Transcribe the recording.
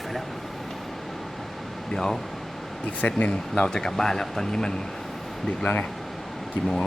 ไปแล้ว เดี๋ยว อีกเซตหนึ่งเราจะกลับบ้านแล้ว ตอนนี้มัน ดึกแล้วไง กี่โมง